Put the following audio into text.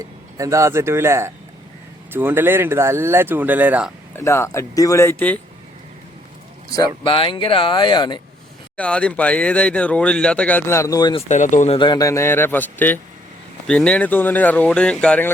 എന്താ സെറ്റപ്പില്ലേ? ചൂണ്ടലേരുണ്ട്, നല്ല ചൂണ്ടലേരാ. എന്താ അടിപൊളിയായിട്ട്. പക്ഷെ ഭയങ്കര ആയാണ്. ആദ്യം പഴയതായിട്ട് റോഡില്ലാത്ത കാലത്ത് നടന്നു പോയിരുന്ന സ്ഥലം തോന്നുന്നത്. കണ്ട നേരെ ഫസ്റ്റ് പിന്നെയാണ് തോന്നുന്നത് റോഡ് കാര്യങ്ങളൊക്കെ.